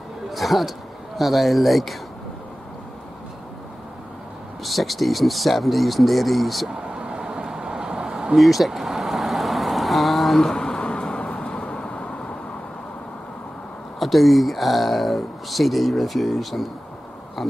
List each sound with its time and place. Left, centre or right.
0.3 s a man's voice: centre
4.6 s speech: centre
6.9 s a sound: right
8.4 s vehicle: centre
10.5 s a sound: centre
11.2 s vehicle: centre
11.6 s vehicle: left
13.9 s speech: centre